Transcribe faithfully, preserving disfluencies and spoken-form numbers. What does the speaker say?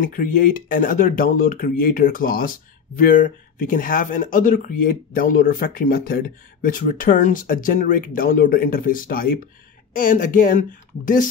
Create another download creator class where we can have another create downloader factory method which returns a generic downloader interface type. And again, this